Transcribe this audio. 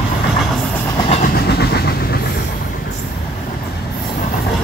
(no speech)